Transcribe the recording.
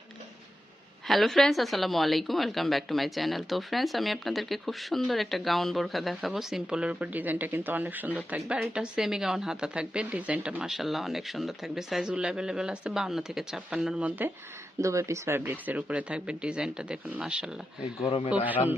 Hello friends, আসসালামু আলাইকুম, welcome back to my channel. তো ফ্রেন্ডস, আমি আপনাদেরকে খুব সুন্দর একটা গাউন বোরখা দেখাবো। সিম্পলের উপর ডিজাইনটা কিন্তু অনেক সুন্দর থাকবে, আর এটা সেমি গাউন হাতা থাকবে। ডিজাইনটা মাশাআল্লাহ অনেক সুন্দর থাকবে। সাইজগুলো অ্যাভেলেবেল আছে 52 থেকে 56-র মধ্যে। দুবাই পিস ফ্যাব্রিক্সের উপরে থাকবে। ডিজাইনটা দেখুন মাশাআল্লাহ, এই গরমের খুব আরাম।